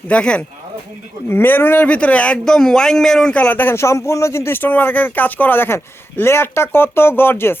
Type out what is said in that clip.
দেখেন মেরুনের ভিতরে একদম wine maroon colour, দেখেন সম্পূর্ণ কিন্তু স্টোন ওয়ার্কের কাজ করা। দেখেন লেয়ারটা কত গর্জেস।